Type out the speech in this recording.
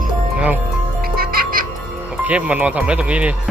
เอา โอเคมานอนทำอะไรตรงนี้นี่